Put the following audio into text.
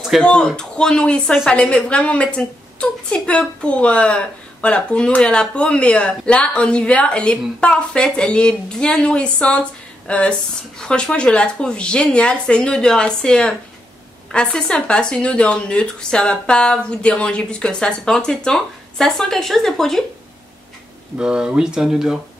Trop, trop nourrissant. Il fallait vraiment mettre un tout petit peu pour, voilà, pour nourrir la peau. Mais là, en hiver, elle est parfaite. Elle est bien nourrissante. Franchement, je la trouve géniale. C'est une odeur assez sympa. C'est une odeur neutre. Ça va pas vous déranger plus que ça. C'est pas entêtant. Ça sent quelque chose, les produits? Bah oui, t'as une odeur.